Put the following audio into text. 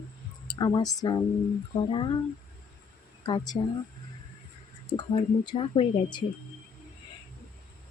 আমার স্নান করা, কাচা, ঘর মোছা হয়ে গেছে।